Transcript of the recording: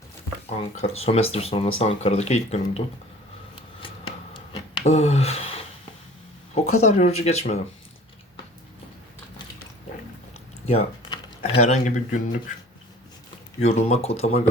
Ankara, sömestr sonrası Ankara'daki ilk günümdü. Öf, o kadar yorucu geçmedi. Ya herhangi bir günlük yorulma kotama göre.